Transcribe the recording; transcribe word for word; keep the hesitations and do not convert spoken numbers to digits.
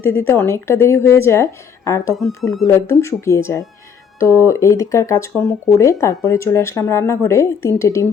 দিতে দিতে অনেকটা দেরি হয়ে যায়, আর তখন ফুলগুলো একদম শুকিয়ে যায়। তো এই দিককার কাজকর্ম করে তারপরে চলে আসলাম রান্নাঘরে। তিনটে ডিম।